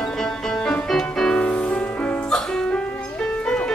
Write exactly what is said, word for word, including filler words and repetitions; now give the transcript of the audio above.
(no speech)